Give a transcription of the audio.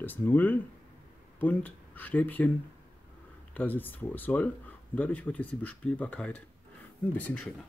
Das Null-Bund-Stäbchen da sitzt, wo es soll. Und dadurch wird jetzt die Bespielbarkeit ein bisschen schöner.